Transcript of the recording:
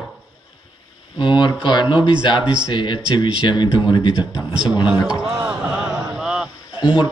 উমর কয়, নবী যা দিছে এর চেয়ে বেশি আমি তোমারে দিতে পারতাম না। সুবহানাল্লাহ। উমর।